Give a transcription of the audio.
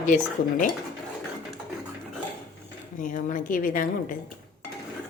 చేసుకునుడే. ఇక మనకి ఈ విధంగా ఉంటుంది.